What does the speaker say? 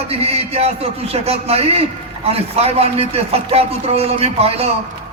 कधीही इतिहास रचू शकत नाही. आणि साहेबांनी ते सत्यात उतरवलेलं मी पाहिलं.